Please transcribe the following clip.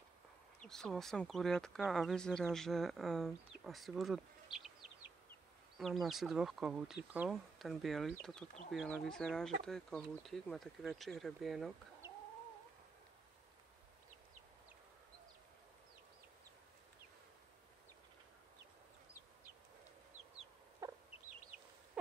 Sú 8 kuriatka a vyzerá, že asi budú... Máme asi dvoch kohútikov. Ten biely, toto tu biele vyzerá, že to je kohútik, má taký väčší hrebienok.